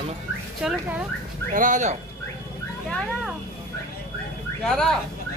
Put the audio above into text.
चलो प्यारा। प्यारा आ जाओ। प्यारा। प्यारा।